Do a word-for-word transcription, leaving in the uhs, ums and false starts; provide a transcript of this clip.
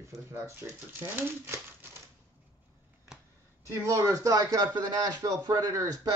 For the Canucks, Jake Virtanen. Team logos die cut for the Nashville Predators.